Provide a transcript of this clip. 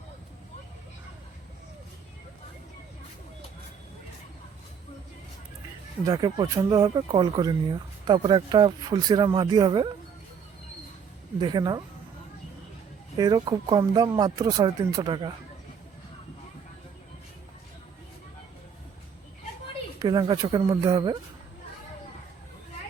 যাকে পছন্দ হবে কল করে নিও। তারপরে একটা ফুলশিরা মাদি হবে, দেখে নাও। এরও খুব কম দাম, মাত্র 350 টাকা। পিলাঙ্কা চোখের মধ্যে হবে।